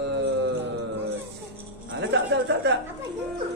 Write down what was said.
Ha, letak, letak, letak, letak.